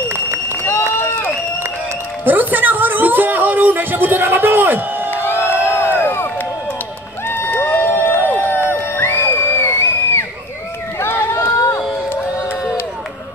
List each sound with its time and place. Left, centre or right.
0.9 s run: left
2.2 s a woman's voice: right
5.1 s crowd: left
7.2 s crowd: left
8.5 s a sound: right
8.9 s music: left
11.0 s run: left